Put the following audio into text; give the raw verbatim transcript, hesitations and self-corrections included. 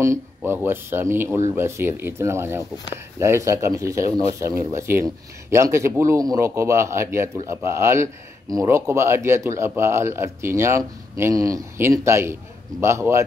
Wa huwas samiul basir. Itu namanya laisa kamitslihi syai'un wa samiul basir. Yang kesepuluh, muraqabah adiyatul af'al. Muraqabah adiyatul af'al artinya menghintai bahwa